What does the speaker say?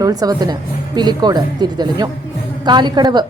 ഉത്സവത്തിന് പിലിക്കോട് തിരിതെളിഞ്ഞു. കാലിക്കടവ്